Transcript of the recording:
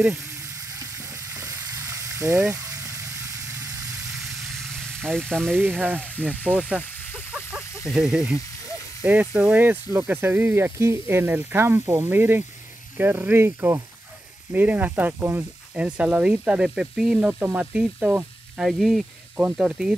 Ahí está mi hija, mi esposa. Esto es lo que se vive aquí en el campo. Miren qué rico. Miren, hasta con ensaladita de pepino, tomatito allí con tortillita.